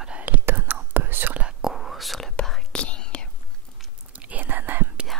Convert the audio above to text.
Voilà, elle donne un peu sur la cour, sur le parking. Et Nana aime bien.